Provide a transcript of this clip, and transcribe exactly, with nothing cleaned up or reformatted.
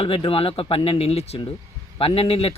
Bedroom వాళ్ళు ఒక పన్నెండు ఇండ్లు ఇచ్చిండు. పన్నెండు ఇండ్లు.